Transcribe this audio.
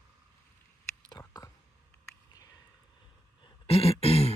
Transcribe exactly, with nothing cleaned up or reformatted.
Так.